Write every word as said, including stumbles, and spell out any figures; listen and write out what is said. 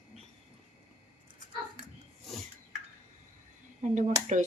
രണ്ട് മുട്ട.